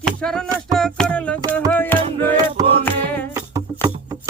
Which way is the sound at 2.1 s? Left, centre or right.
Centre.